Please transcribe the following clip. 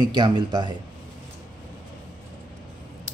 क्या मिलता है।